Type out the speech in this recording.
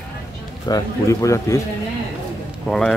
প্রায় 20 প্রজাতির কলা।